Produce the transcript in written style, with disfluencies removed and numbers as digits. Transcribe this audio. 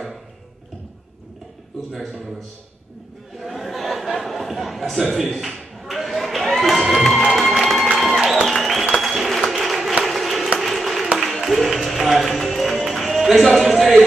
Who's next on the list? I said peace. All right. Next up to the stage.